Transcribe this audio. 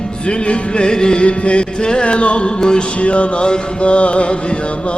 Zülüfleri tel tel olmuş yanaktan yana.